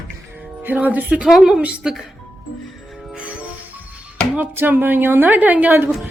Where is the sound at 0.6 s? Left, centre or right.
Right.